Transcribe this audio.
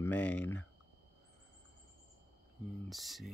Maine. You can see.